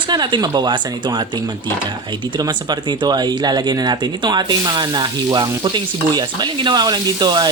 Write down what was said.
Nga natin mabawasan itong ating mantika ay dito naman sa parte nito ay ilalagay na natin itong ating mga nahiwang puting sibuyas. Bali, ginawa ko lang dito ay